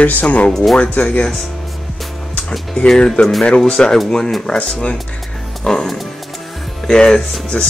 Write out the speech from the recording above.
Here's some awards, I guess. Here are the medals I won wrestling. Yeah, it's just